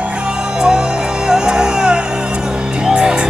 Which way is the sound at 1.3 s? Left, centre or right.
Centre.